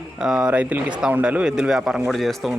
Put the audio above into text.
రైతులకి ఇస్తూ ఉండాలి. ఎద్దుల వ్యాపారం కూడా చేస్తూ.